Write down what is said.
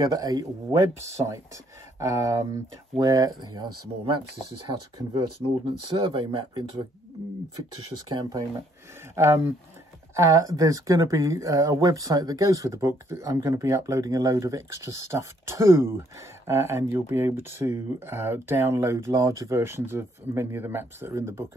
A website where here are some more maps. This is how to convert an Ordnance Survey map into a fictitious campaign map. There's going to be a website that goes with the book that I'm going to be uploading a load of extra stuff to, and you'll be able to download larger versions of many of the maps that are in the book.